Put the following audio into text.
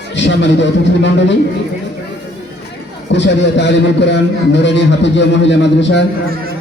সম্মানিত অতিথি মণ্ডলী, কুশারিয়া তালিমুল কোরআন নুরানি হাফিজিয়া মহিলা মাদ্রাসার।